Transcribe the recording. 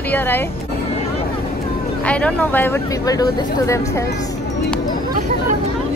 I don't know why would people do this to themselves.